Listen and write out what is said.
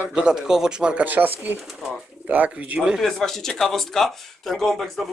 Dodatkowo czy marka Trzaski. Tak, widzimy. Ale tu jest właśnie ciekawostka. Ten gołąbek zdobył.